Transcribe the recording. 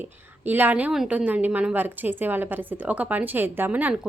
ఇలానే ఉంటుందండి మనం వర్క్ చేసే వాళ్ళ పరిస్థితి. ఒక పని చేద్దామని అనుకుంటాం.